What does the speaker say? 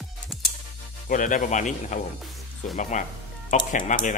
ก็จะได้ประมาณนี้นะครับผมสวยมากๆล็อกแข็งมากเลยนะ